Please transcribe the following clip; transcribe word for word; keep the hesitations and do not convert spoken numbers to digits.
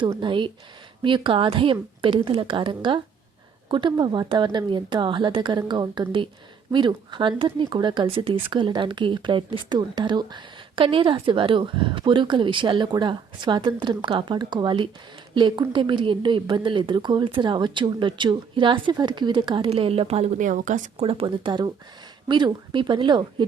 ఉన్నాయి. మీ యొక్క ఆదాయం పెరుగుదల కారణంగా కుటుంబ వాతావరణం ఎంతో ఆహ్లాదకరంగా ఉంటుంది. మీరు అందరినీ కూడా కలిసి తీసుకువెళ్ళడానికి ప్రయత్నిస్తూ ఉంటారు. కన్యరాశి వారు పూర్వీకుల విషయాల్లో కూడా స్వాతంత్రం కాపాడుకోవాలి. లేకుంటే మీరు ఎన్నో ఇబ్బందులు ఎదుర్కోవాల్సి రావచ్చు ఉండొచ్చు. ఈ రాశి వారికి వివిధ కార్యాలయాల్లో పాల్గొనే అవకాశం కూడా పొందుతారు. మీరు మీ పనిలో.